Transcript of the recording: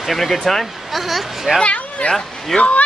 You having a good time? Uh-huh. Yeah? Yeah? You?